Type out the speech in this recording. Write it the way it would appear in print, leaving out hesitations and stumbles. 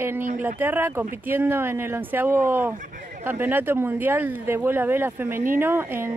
En Inglaterra, compitiendo en el 11º Campeonato Mundial de Vuelo a Vela Femenino en